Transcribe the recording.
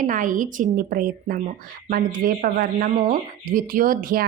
నా ఈ చిన్ని ప్రయత్నము. మణిద్వీప వర్ణము ద్వితీయోధ్యాయం.